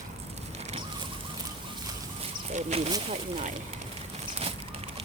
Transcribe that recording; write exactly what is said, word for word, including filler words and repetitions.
เติมดินให้เขาอีกหน่อย